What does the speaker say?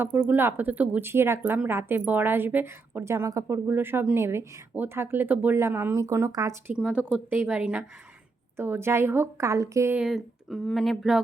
কাপড়গুলো আপাতত গুছিয়ে রাখলাম, রাতে বর আসবে, ওর জামা কাপড়গুলো সব নেবে। ও থাকলে তো বললাম আমি কোনো কাজ ঠিকমতো করতেই পারি না। তো যাই হোক, কালকে মানে ব্লগ।